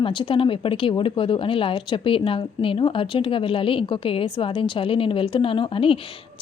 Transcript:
మంచితనం ఎప్పటికీ ఓడిపోదు అని లాయర్ చెప్పి, నేను అర్జెంటుగా వెళ్ళాలి, ఇంకో కేసు వాదించాలి, నేను వెళ్తున్నాను అని.